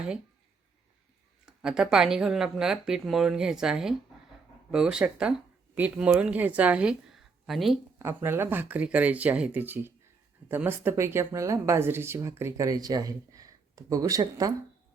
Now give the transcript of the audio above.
आहे. आता पाणी घालून आपल्याला पीठ मळून घ्यायचं आहे. बघू शकता, पीठ मळून घ्यायचं आहे आणि आपल्याला भाकरी करायची आहे त्याची. आता मस्तपैकी आपल्याला बाजरीची भाकरी करायची आहे. तर बघू शकता.